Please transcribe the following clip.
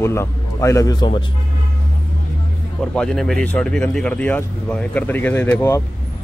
भूलना। I love you so much. और पाजी ने मेरी शर्ट भी गंदी कर दी आज भयंकर तरीके से, देखो आप।